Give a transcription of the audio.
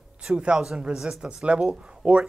2000 resistance level, or